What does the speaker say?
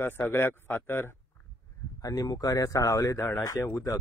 सगळ्याक फातर आनी मुखार हें साळावले धरणाचें उदक.